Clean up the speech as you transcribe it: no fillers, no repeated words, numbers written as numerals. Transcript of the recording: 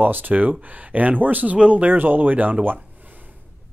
Lost 2, and horses whittled theirs all the way down to 1.